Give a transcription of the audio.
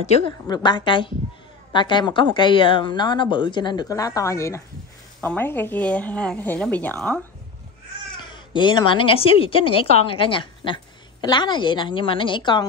Trước được 3 cây, 3 cây mà có một cây nó bự cho nên được cái lá to vậy nè. Còn mấy cây kia ha, thì nó bị nhỏ vậy mà nó nhỏ xíu gì chứ nó nhảy con rồi cả nhà nè. Cái lá nó vậy nè nhưng mà nó nhảy con.